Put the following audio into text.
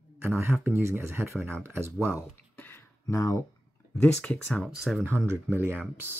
And I have been using it as a headphone amp as well. Now, this kicks out 700 milliamps.